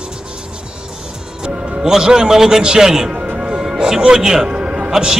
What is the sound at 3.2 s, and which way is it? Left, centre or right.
Music, right.